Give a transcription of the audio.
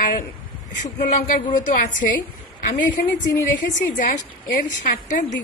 আর শুকনো লঙ্কার গুঁড়ো তো আছেই। আমি এখানে চিনি রেখেছি জাস্ট এর স্বাদটা।